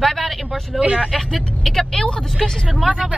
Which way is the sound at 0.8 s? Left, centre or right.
Right.